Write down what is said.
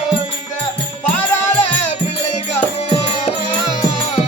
இந்த பாராள பிள்ளைகளோ.